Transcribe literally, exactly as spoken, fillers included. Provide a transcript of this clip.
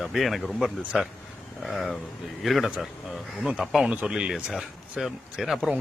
அப்படியே எனக்கு ரொம்ப இருந்தது. சார் அஹ், இருக்கட்டும் சார், ஒன்றும் தப்பாக ஒன்றும் சொல்லலையே சார். சார் சரி, அப்புறம்.